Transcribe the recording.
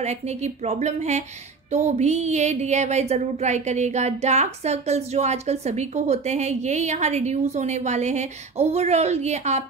Acne की problem है तो भी ये DIY ज़रूर ट्राई करिएगा। डार्क सर्कल्स जो आजकल सभी को होते हैं ये यहाँ रिड्यूस होने वाले हैं। ओवरऑल ये आप।